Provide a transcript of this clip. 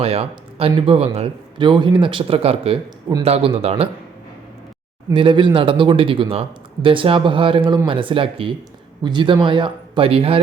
അനുഭവങ്ങൾ രോഹിണി നക്ഷത്രക്കാർക്ക് ഉണ്ടാകുന്നതാണ്. നിലവിൽ നടന്നുകൊണ്ടിരിക്കുന്ന ദശാപഹാരങ്ങളും മനസ്സിലാക്കി ഉചിതമായ പരിഹാര.